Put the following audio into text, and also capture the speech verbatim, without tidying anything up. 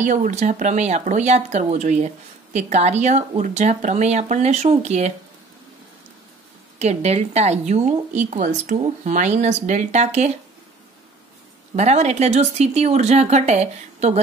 ઉર્જા પ્રમેય આપણો યાદ કરવો જોઈએ કે કાર્ય ઉર્જા પ્રમેય આપણને શું કહે કે delta U equals to minus delta K, બરાબર? એટલે જો સ્થિતિ ઉર્જા ઘટે તો.